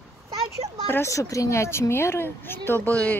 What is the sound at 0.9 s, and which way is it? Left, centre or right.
A woman's voice, left.